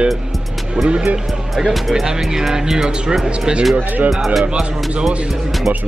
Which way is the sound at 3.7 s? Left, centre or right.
Right.